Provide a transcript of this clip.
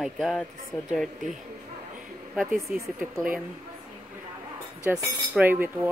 My God, it's so dirty. But it's easy to clean. Just spray with water.